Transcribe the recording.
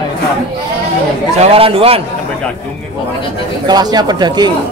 Jawa Randuan. Kelasnya pedaging.